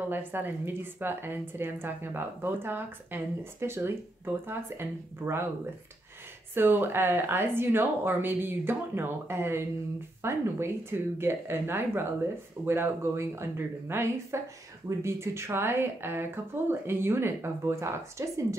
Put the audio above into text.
Lifestyle and Medispa, and today I'm talking about Botox, and especially Botox and brow lift. So as you know, or maybe you don't know, a fun way to get an eyebrow lift without going under the knife would be to try a unit of Botox, just